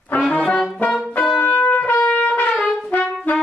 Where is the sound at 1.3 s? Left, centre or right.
Left.